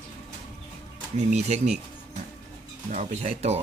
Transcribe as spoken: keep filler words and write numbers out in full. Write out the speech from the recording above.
ไม่มีเทคนิค เราเอาไปใช้ต่อ